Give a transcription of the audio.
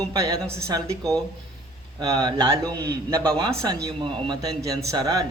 Etong si Zaldy Co, lalong nabawasan yung mga umattend dyan sa rally.